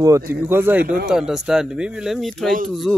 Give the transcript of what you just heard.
What? Because I don't understand. Maybe let me try to zoom.